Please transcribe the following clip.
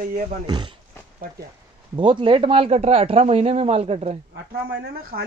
ये बने पट्टिया। बहुत लेट माल कट रहा है, 18 महीने में माल कट रहा है। 18 महीने में खाली।